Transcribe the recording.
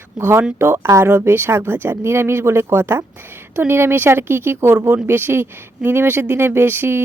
ঘন্ট আর হবে শাক ভাজা, নিরামিষ বলে কথা। তো নিরামিষ আর কি কি করবো, বেশি নিরামিষের দিনে বেশি।